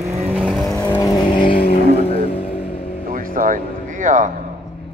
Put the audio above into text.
Hürden durch sein Reha.